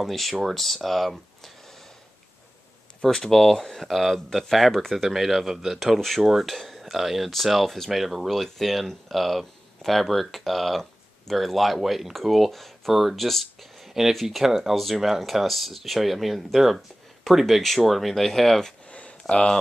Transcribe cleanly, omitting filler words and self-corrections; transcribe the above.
On these shorts, first of all, the fabric that they're made of the TotalShort in itself is made of a really thin fabric, very lightweight and cool for just. And if you kind of, I'll zoom out and kind of show you. I mean, they're a pretty big short. I mean, they have.